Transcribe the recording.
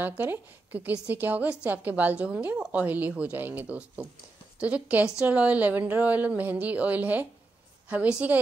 करें, क्योंकि इससे क्या होगा, इससे आपके बाल जो होंगे वो ऑयली हो जाएंगे दोस्तों। तो जो castor oil, lavender oil और मेहंदी ऑयल है, हम इसी का।